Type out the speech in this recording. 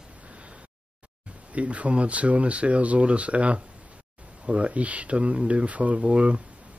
Die Information ist eher so, dass er oder ich dann in dem Fall wohl.